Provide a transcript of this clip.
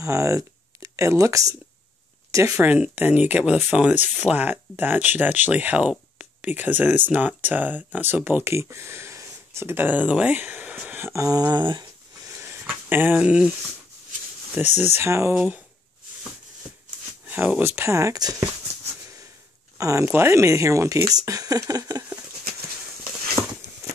It looks different than you get with a phone. It's flat. That should actually help because then it's not so bulky. So get that out of the way. And this is how it was packed. I'm glad it made it here in one piece.